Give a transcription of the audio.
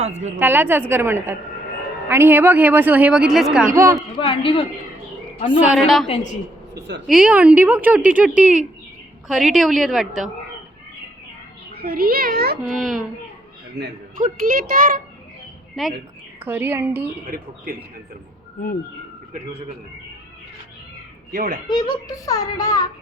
त्यालाच अजगर म्हणतात. आणि हे बघ, हे बस, हे बघितलेस का? बघ, अंडी बघ अन्नू, सरडा. अंडी बघ त्यांची. ही अंडी बघ, छोटी छोटी, खरी ठेवली आहेत वाटतं. खरी आहे. हम्म. फुटली तर? नाही, खरी अंडी. खरी फुटतील नंतर मग. इतकं ठेवू शकत नाही एवढ्या. हे बघ तू सरडा.